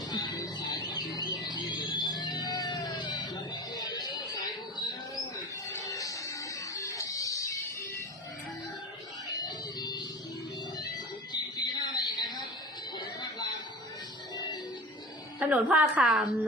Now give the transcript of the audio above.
ถนนผ้าคาม